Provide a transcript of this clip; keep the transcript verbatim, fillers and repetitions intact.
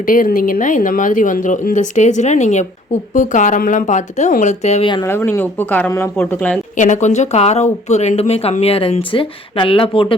இருந்தீங்கன்னா இந்த மாதிரி வந்துடும். இந்த ஸ்டேஜில் நீங்கள் உப்பு காரம்லாம் பார்த்துட்டு உங்களுக்கு தேவையான அளவு நீங்கள் உப்பு காரம்லாம் போட்டுக்கலாம். எனக்கு கொஞ்சம் காரம் உப்பு ரெண்டுமே கம்மியாக இருந்துச்சு. நல்லா போட்டு.